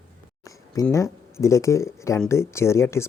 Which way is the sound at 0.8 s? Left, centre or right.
Centre.